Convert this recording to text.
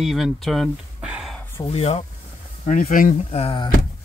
Even turned fully up or anything.